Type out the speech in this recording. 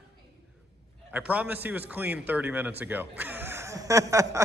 I promise he was clean 30 minutes ago.